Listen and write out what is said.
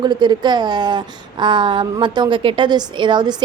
உங்களுக்கு இருக்க மற்றவங்க கெட்டது ஏதாவது.